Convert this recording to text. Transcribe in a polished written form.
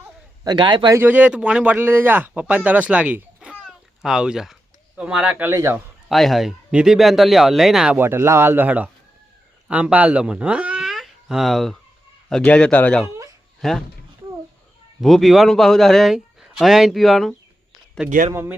ગાય પાહી જોજે, તું પાણી બોટલ લઈ જા, પપ્પાને તરસ લાગી. હા, આવું જા તો મારા કલે જાઓ. હાય હાય, નીતિબેન તો લ્યો, લઈને આવ્યા બોટલ. લાવ, હાલ દો, હેડો. આમ પાલ દો મને. હા હા, અગિયાર જતા રહો, જાઓ. હે, ભૂ પીવાનું પાછું તારે અહીં આવીને પીવાનું તો ઘેર મમ્મી.